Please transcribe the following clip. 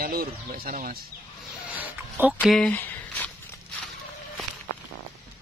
Ya lur, sampai sana, Mas. Oke.